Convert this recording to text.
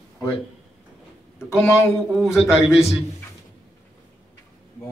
Oui. Comment vous êtes arrivé ici?